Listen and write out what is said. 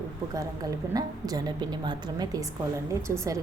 ఉప్పు కారం కలిపిన జొన్నపిండి మాత్రమే తీసుకోవాలండి. చూసారు.